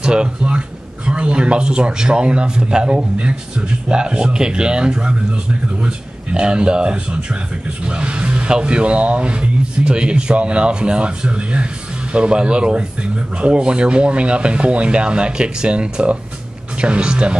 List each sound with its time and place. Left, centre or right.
0.0 s a man's voice: right